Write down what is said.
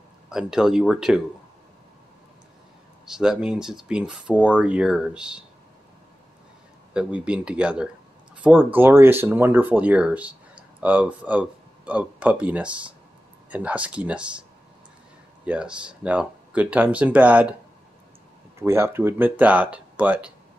Until you were 2. So that means it's been 4 years that we've been together. 4 glorious and wonderful years of puppiness and huskiness. Yes. Now, good times and bad, we have to admit that, but